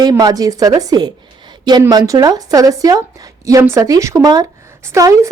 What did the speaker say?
ಮಾಜಿ ಸದಸ್ಯೆ ಎನ್ ಮಂಜುಳಾ, ಸದಸ್ಯ ಎಂ ಸತೀಶ್ ಕುಮಾರ್, ಸ್ಥಾಯಿ.